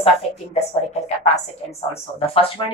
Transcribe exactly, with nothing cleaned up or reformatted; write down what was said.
Affecting the spherical capacitance also. The first one.